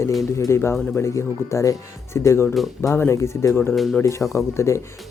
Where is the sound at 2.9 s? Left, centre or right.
Left.